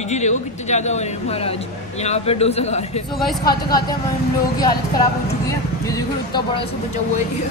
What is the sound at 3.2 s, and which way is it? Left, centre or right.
Speech, centre.